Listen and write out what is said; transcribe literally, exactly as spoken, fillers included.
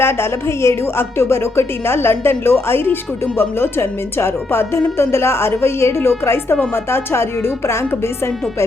నలభై ఏడు అక్టోబర్ ఒకటిన లండన్లో ఐరిష్ కుటుంబంలో జన్మించారు. పద్దెనిమిది వందల అరవై ఏడులో క్రైస్తవ మతాచార్యుడు ఫ్రాంక్ బీసెంట్ను.